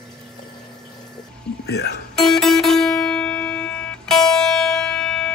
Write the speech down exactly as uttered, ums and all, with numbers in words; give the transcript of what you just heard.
Yeah.